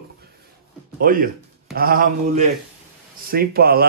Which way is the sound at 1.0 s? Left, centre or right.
Right.